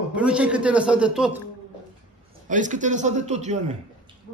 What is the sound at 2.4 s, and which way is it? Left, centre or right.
A man's voice, right.